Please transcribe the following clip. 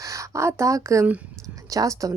А так часто.